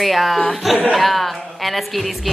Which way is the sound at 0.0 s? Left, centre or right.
Centre.